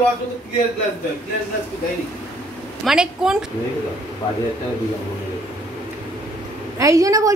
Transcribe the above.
Clear glass দেয়, clear glass তো দেয়নি। মানে কোন 5000 টাকা দিলাম মনে। এই জন্য।